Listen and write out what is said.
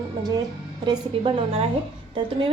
म्हणजे रेसिपी बनवणार आहे. तर तुम्ही.